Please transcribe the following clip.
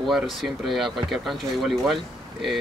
Jugar siempre a cualquier cancha de igual a igual.